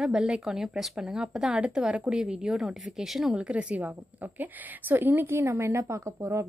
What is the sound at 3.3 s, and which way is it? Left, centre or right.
A woman's voice, centre.